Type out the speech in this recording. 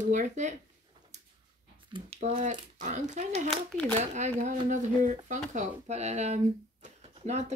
Worth it. But I'm kind of happy that I got another Funko, but not the